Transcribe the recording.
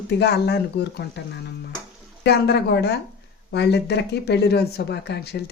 పూర్తిగా అల్లాని కోరుకుంటున్నానమ్మా. అందరూ కూడా వాళ్ళిద్దరికీ పెళ్లి రోజు శుభాకాంక్షలు.